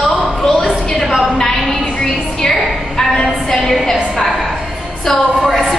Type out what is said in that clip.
Goal is to get about 90 degrees here and then send your hips back up. So for a